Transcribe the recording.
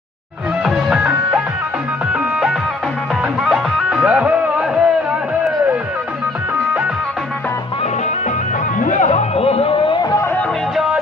जय हो, आहे, आहे।